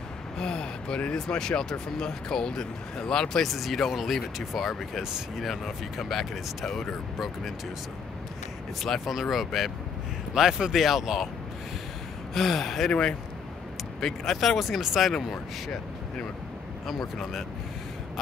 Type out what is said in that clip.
But it is my shelter from the cold, and a lot of places you don't want to leave it too far because you don't know if you come back and it's towed or broken into. So it's life on the road, babe. Life of the outlaw. Anyway, I thought I wasn't going to sign no more. Shit. Anyway, I'm working on that.